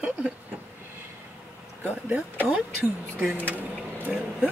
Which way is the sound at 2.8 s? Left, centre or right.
Right.